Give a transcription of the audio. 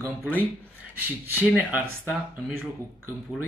Câmpului și cine ar sta în mijlocul câmpului?